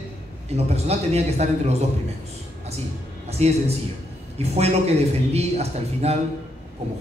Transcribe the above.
En lo personal tenía que estar entre los dos primeros, así, así de sencillo. Y fue lo que defendí hasta el final como